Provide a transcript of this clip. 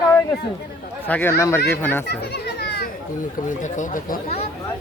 সাকিবের নাম্বার কি ফোনে আছে? দেখো দেখো।